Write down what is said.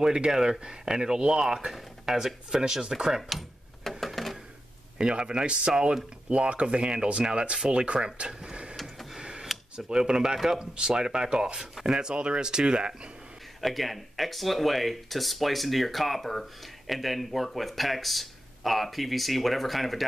Way together, and it'll lock as it finishes the crimp. And you'll have a nice solid lock of the handles. Now that's fully crimped. Simply open them back up, slide it back off. And that's all there is to that. Again, excellent way to splice into your copper and then work with PEX, PVC, whatever kind of adapter.